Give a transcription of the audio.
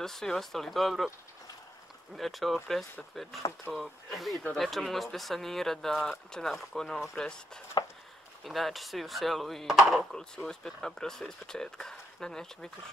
Da svi ostali dobro, da će ovo prestat već i to nečemu uspje sanirat, da će napokon ovo prestat. I da će svi u selu i u okolici uspjet napraviti sve iz početka, da neće biti više.